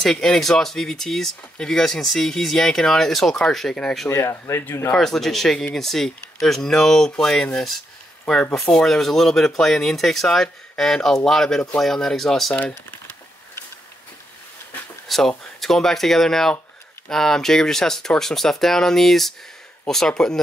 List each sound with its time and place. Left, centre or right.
0.0 s speech: centre
4.1 s speech: left
4.9 s speech: centre
15.0 s speech: centre